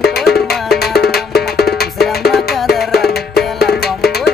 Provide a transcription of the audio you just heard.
మా నాన్నమ్మ. ముసలమ్మ కదరా ముత్యాల.